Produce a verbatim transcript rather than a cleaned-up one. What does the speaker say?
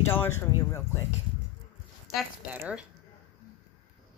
Dollars from you real quick. That's better.